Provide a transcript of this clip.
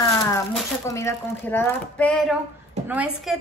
Mucha comida congelada, pero no es que